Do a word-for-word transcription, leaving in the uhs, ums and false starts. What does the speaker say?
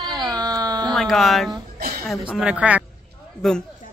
Oh my god. I'm, I'm gonna crack. Boom.